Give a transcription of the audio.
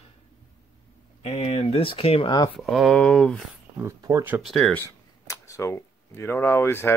And this came off of the porch upstairs. So you don't always have